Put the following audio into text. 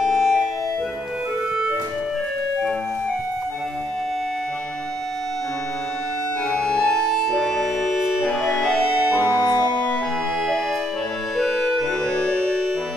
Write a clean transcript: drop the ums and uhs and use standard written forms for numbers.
(no speech)